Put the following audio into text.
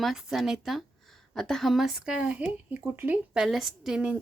हमासचा नेता. आता हमास काय आहे? ही कुठली? पॅलेस्टिनी.